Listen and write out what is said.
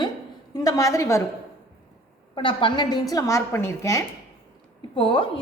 இந்த மாதிரி வரும். இப்போ நான் 12 இன்ச்சில் மார்க் பண்ணியிருக்கேன். இப்போது.